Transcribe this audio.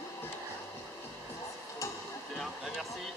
Super, bah merci.